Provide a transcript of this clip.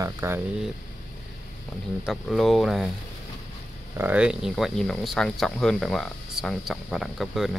Cái màn hình tắp lô này. Đấy, nhìn các bạn nhìn nó cũng sang trọng hơn phải không ạ? Sang trọng và đẳng cấp hơn này.